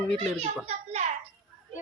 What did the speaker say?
வீட்டில் இருக்குப்பா.